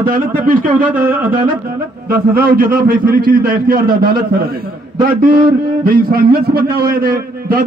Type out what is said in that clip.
عدالت ته پیش کوي، او دا د عدالت د سزا او جزا فیصلې چې د اختیار د عدالت سره دی. دا ډېر د انسانیت سپکاوی دی. دا.